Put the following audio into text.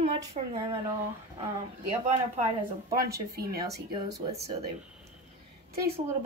Much from them at all. The albino pied has a bunch of females he goes with, so they takes a little